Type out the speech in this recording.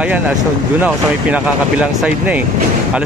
Ayan, doon na sa may pinakakabilang side na eh. Halos